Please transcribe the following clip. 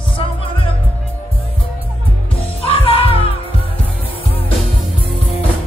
Someone else.